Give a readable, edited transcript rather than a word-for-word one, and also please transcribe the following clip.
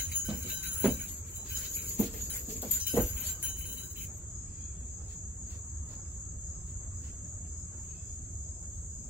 (no speech)